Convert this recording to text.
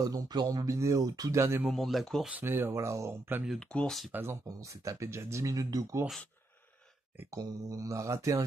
Non plus rembobiner au tout dernier moment de la course, mais voilà, en plein milieu de course, si par exemple on s'est tapé déjà 10 minutes de course et qu'on a raté un